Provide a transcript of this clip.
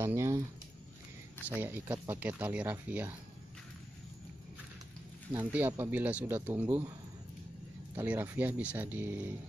Saya ikat pakai tali rafia. Nanti apabila sudah tumbuh, tali rafia bisa di.